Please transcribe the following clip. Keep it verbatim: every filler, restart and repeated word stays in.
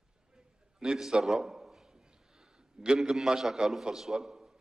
ነው የተሰራው፣ ግን ግማሽ አካሉ ፈርሷል።